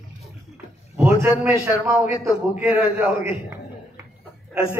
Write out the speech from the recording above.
भोजन में शर्माओगे तो भूखे रह जाओगे। ऐसे।